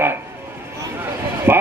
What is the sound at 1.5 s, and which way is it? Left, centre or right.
Speech, right.